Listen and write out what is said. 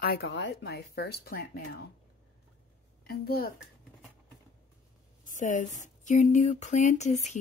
I got my first plant mail. And look, it says, your new plant is here.